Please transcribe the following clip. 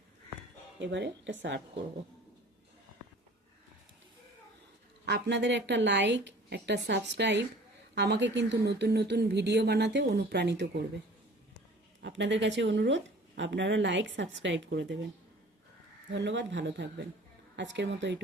এবারে এটা সার্ভ করব। আপনাদের একটা লাইক, একটা সাবস্ক্রাইব আমাকে কিন্তু নতুন নতুন ভিডিও বানাতে অনুপ্রাণিত করবে। আপনাদের কাছে অনুরোধ, আপনারা লাইক সাবস্ক্রাইব করে দেবেন। ধন্যবাদ, ভালো থাকবেন। আজকের মতো এইটুকু।